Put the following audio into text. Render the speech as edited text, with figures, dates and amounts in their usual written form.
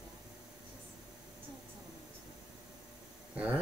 Just don't tell him I was there. All